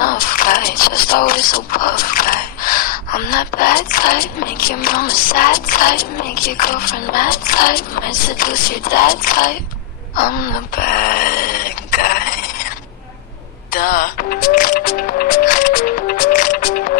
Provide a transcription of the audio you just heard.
Enough guy, just always so puff guy. I'm that bad type, make your mama sad type, make your girlfriend mad type, might seduce your dad type. I'm the bad guy. Duh.